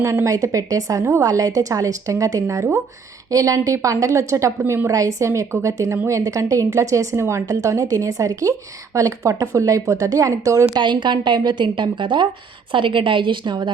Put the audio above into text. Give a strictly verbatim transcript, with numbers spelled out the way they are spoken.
అన్నం అయితే పెట్టేశాను. వాళ్ళైతే చాలా ఇష్టంగా తిన్నారు. ఇలాంటి పండగలు వచ్చేటప్పుడు మేము రైస్ ఏమి ఎక్కువగా తినము, ఎందుకంటే ఇంట్లో చేసిన వంటలతోనే తినేసరికి వాళ్ళకి పొట్ట ఫుల్ అయిపోతుంది. దానికి తోడు టైం కాని టైంలో తింటాం కదా, సరిగ్గా డైజెషన్ అవ్వదు.